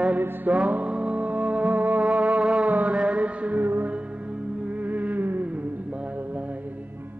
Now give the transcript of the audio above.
And it's gone and it's ruined my life.